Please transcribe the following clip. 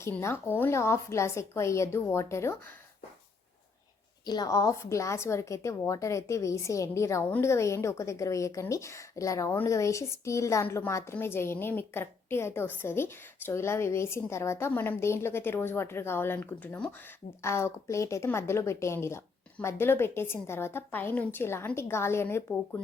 కింద only half glass, ఎక్కువ వేయద్దు వాటరు. ఇలా హాఫ్ గ్లాస్ వరకు అయితే వాటర్ అయితే వేసేయండి. రౌండ్గా వేయండి, ఒక దగ్గర వేయకండి. ఇలా రౌండ్గా వేసి స్టీల్ దాంట్లో మాత్రమే చేయండి, మీకు కరెక్ట్గా అయితే వస్తుంది. సో ఇలా వేసిన తర్వాత మనం దేంట్లోకైతే రోజ్ వాటర్ కావాలనుకుంటున్నామో ఆ ఒక ప్లేట్ అయితే మధ్యలో పెట్టేయండి. ఇలా మధ్యలో పెట్టేసిన తర్వాత పైనుంచి ఎలాంటి గాలి అనేది పోకుండా.